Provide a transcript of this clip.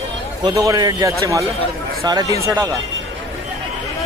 কত করে রেট যাচ্ছে মাল? 350 টাকা।